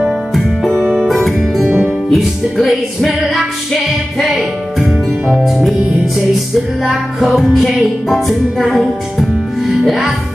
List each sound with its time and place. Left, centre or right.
0.3 s music: centre
1.7 s music: right
2.1 s music: centre
6.8 s music: centre